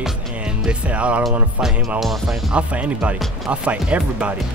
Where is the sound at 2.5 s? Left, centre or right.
Right.